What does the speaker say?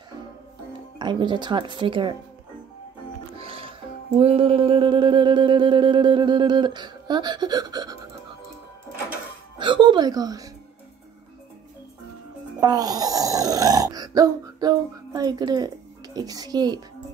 I'm gonna taunt figure. Oh my gosh. No, no, I'm gonna escape.